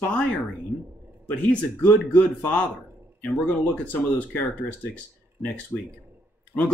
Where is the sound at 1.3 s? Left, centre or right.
Left.